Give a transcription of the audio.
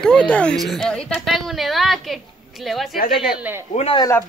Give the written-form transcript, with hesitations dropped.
Ahorita está en una edad que le voy a decir que le... Una de las